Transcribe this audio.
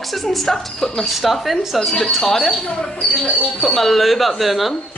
Boxes and stuff to put my stuff in so it's a bit tighter. Put my lube up there, Mum.